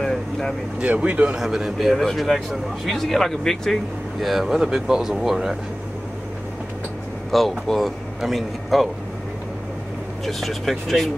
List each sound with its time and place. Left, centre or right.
0.0 s vehicle: centre
0.7 s speech: centre
1.3 s speech: centre
7.2 s speech: centre
10.2 s speech: centre